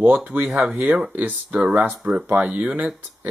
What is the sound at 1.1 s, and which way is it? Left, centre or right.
Speech, right.